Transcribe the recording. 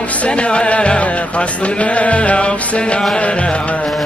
Ur ksaneɣ ara, xas ḍelmeɣ ur ksaneɣ ara.